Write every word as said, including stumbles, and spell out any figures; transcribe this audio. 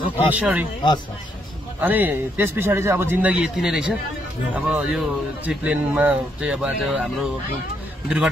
Okay, sorry. हस् हस्। अनि त्यस पछाडि चाहिँ अब जिन्दगी यति नै रहेछ। अब यो चाहिँ प्लेनमा चाहिँ अब आज हाम्रो दुर्घटना।